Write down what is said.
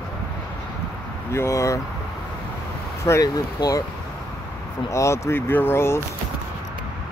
Your credit report from all three bureaus.